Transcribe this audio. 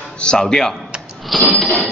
扫掉。